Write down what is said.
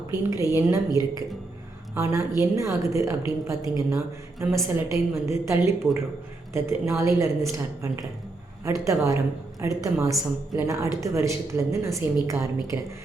அப்படிங்கிற எண்ணம் இருக்குது. ஆனால் என்ன ஆகுது அப்படின்னு பார்த்திங்கன்னா, நம்ம சில டைம் வந்து தள்ளி போடுறோம். தத்து நாளையிலேருந்து ஸ்டார்ட் பண்ணுறேன், அடுத்த வாரம், அடுத்த மாதம், இல்லைன்னா அடுத்த வருஷத்துலேருந்து நான் சேமிக்க ஆரம்பிக்கிறேன்.